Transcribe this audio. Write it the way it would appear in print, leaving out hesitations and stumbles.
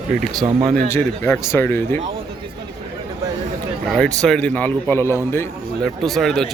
వీటికి సంబంధించి ఇది బ్యాక్ సైడ్, ఇది రైట్ సైడ్ది నాలుగు పాలలో ఉంది. Left side.